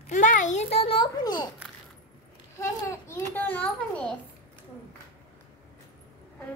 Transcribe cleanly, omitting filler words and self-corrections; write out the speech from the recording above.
Ma, you don't open it. You don't open this.